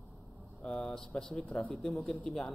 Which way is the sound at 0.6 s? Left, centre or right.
Centre.